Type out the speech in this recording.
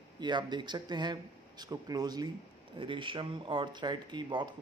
ये आप देख सकते हैं इसको क्लोजली, रेशम और थ्रेड की बहुत।